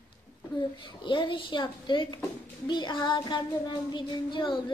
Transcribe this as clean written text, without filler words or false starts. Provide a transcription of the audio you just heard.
Yarış yaptık. Bir Hakan'la ben birinci oldum.